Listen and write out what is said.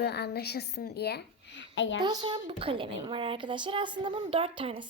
Anlaşılsın diye. Eğer. Daha sonra bu kalemim var arkadaşlar. Aslında bunun 4 tanesi.